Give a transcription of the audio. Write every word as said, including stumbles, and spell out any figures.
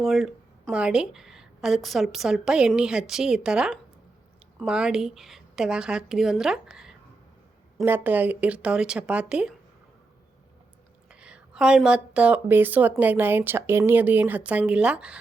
Fold ಮಾಡಿ ಅದಕ್ಕೆ ಸ್ವಲ್ಪ ಸ್ವಲ್ಪ ಎಣ್ಣೆ ಹಚ್ಚಿ ಈ ಥರ ಮಾಡಿ ತವ್ಯಾಗ ಹಾಕಿದ್ವಿ ಅಂದ್ರೆ ಮೆತ್ತಗಾಗಿ ಇರ್ತಾವೆ ರೀ ಚಪಾತಿ. ಹೊಳ್ಳಿ ಮತ್ತು ಬೇಯಿಸೋ ಹೊತ್ನ್ಯಾಗ ನಾ ಏನು ಚ ಎಣ್ಣೆ ಅದು ಏನು ಹಚ್ಚಂಗಿಲ್ಲ.